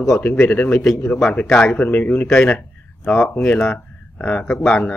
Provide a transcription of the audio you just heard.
Gõ tiếng Việt ở trên máy tính thì các bạn phải cài cái phần mềm Unikey này. Đó, có nghĩa là các bạn